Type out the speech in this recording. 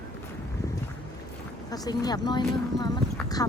ก็สิเงียบหน่อยนึง ว่ามันค่